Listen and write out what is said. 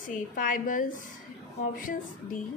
C. Fibers. Options D.